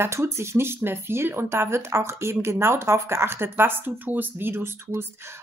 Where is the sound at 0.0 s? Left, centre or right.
Right.